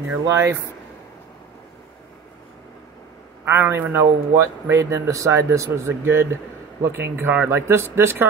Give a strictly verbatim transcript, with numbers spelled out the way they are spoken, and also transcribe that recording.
Your life. I don't even know what made them decide this was a good looking card. Like this, this card.